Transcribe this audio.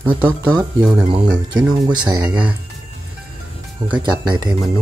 Nó tóp tóp vô nè mọi người, chứ nó không có xè ra. Con cá chạch này thì mình.